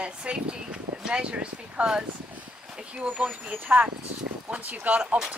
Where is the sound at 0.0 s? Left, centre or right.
Right.